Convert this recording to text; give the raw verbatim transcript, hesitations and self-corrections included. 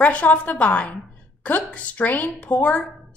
Fresh off the vine. Cook, strain, pour.